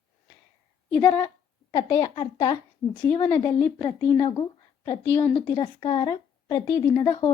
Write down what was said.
ಇದರ ಕಥೆಯ ಅರ್ಥ, ಜೀವನದಲ್ಲಿ ಪ್ರತಿ ನಗು, ಪ್ರತಿಯೊಂದು ತಿರಸ್ಕಾರ, ಪ್ರತಿದಿನದ.